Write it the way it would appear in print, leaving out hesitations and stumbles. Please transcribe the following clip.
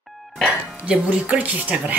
이제 물이 끓기 시작을.